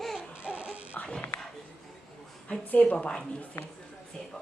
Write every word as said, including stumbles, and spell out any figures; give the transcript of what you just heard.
Ay ay ay. Hadi sev babaanneyi, sev. Sev.